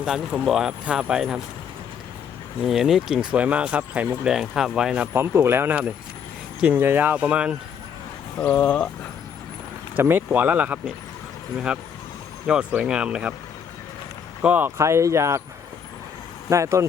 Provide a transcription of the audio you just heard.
ตามที่ผมบอกครับทาบไว้นะครับ นี่อันนี้กิ่งสวยมากครับไข่มุกแดงทาบไว้นะครับพร้อมปลูกแล้วนะครับนี่ กิ่งยาวๆประมาณ จะเมตรกว่าแล้วล่ะครับนี่เห็นไหมครับ ยอดสวยงามเลยครับ ก็ใครอยาก ได้ต้น